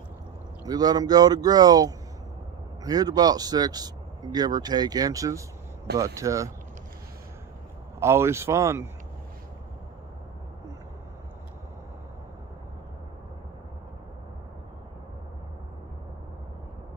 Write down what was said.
We let him go to grow. He's about 6, give or take, inches, but always fun.